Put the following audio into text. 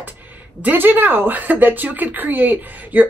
Did you know that you could create your